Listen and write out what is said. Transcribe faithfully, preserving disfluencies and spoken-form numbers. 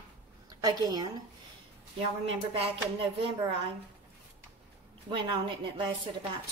Again, y'all remember back in November I went on it and it lasted about